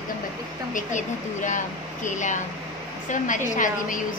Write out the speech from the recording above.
देखिए धतूरा, केला सब हमारी शादी में यूज।